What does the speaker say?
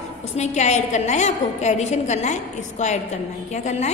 उसमें क्या ऐड करना है आपको, क्या एडिशन करना है, इसको ऐड करना है। क्या करना है?